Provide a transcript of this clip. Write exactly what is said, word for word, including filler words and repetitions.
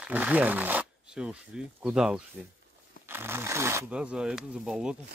А где они? Все ушли. Куда ушли? Ну, сюда, за это, за болото.